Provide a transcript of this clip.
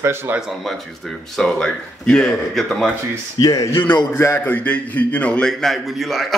Specialize on munchies, dude. So like, you know, get the munchies. Yeah, you know exactly. They, you know, late night when you're like,